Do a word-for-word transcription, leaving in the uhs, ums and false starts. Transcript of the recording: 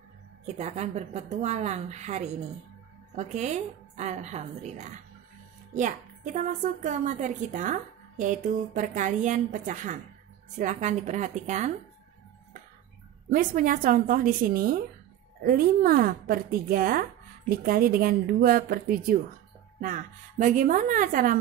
Kita akan berpetualang hari ini. Oke, alhamdulillah. Ya, kita masuk ke materi kita, yaitu perkalian pecahan. Silahkan diperhatikan. Miss punya contoh di sini, lima per tiga dikali dengan dua per tujuh. Nah, bagaimana cara